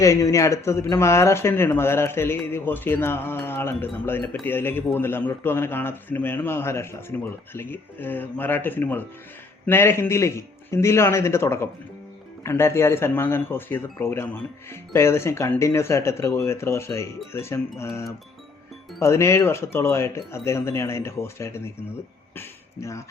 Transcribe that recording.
കഴിഞ്ഞു. ഇനി അടുത്തത് പിന്നെ മഹാരാഷ്ട്രേന്റെയാണ്. മഹാരാഷ്ട്രയിൽ ഇത് ഹോസ്റ്റ് ചെയ്യുന്ന ആളുണ്ട്. നമ്മളതിനെപ്പറ്റി അതിലേക്ക് പോകുന്നില്ല. നമ്മളൊട്ടും അങ്ങനെ കാണാത്ത സിനിമയാണ് മഹാരാഷ്ട്ര സിനിമകൾ അല്ലെങ്കിൽ മറാഠി സിനിമകൾ. നേരെ ഹിന്ദിയിലേക്ക്. ഹിന്ദിയിലാണ് ഇതിന്റെ തുടക്കം. 2006 സൽമാൻ ഖാൻ ഹോസ്റ്റ് ചെയ്ത പ്രോഗ്രാമാണ്. ഇപ്പോൾ ഏകദേശം കണ്ടിന്യൂസ് ആയിട്ട് എത്ര വർഷമായി? ഏകദേശം 17 വർഷത്തോളമായിട്ട് അദ്ദേഹം തന്നെയാണ് അതിന്റെ ഹോസ്റ്റായിട്ട് നിൽക്കുന്നത്.